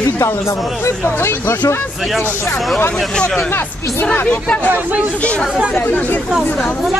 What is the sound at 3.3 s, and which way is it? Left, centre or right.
Speech, left.